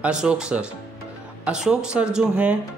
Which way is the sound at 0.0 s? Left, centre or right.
Centre.